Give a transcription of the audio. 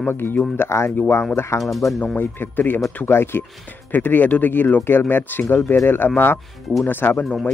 अमगी युमदा आइनगी वांगमदा हांगलंबा नोंमै factory अमा थुगाइखी। Factory अदुदगी local made single barrel अमा ऊना साबा नोंमै।